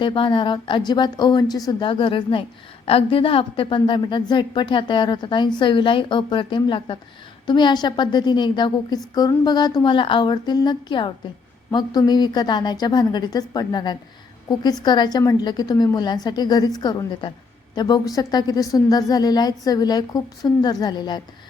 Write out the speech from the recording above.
ते पाहणार आहोत. अजिबात ओव्हनची सुद्धा गरज नाही. अगदी 10 ते 15 मिनिटात झटपट ह्या तयार होतात आणि चवीलाही अप्रतिम लागतात. तुम्ही अशा पद्धतीने एकदा कुकीज करून बघा, तुम्हाला आवडतील, नक्की आवडतील. मग तुम्ही विकत आणायच्या भानगडीतच पडणार आहेत. कुकीज करायच्या म्हटलं की तुम्ही मुलांसाठी घरीच करून देतात. तर बघू शकता किती सुंदर झालेले आहेत, चवीलाही खूप सुंदर झालेले आहेत.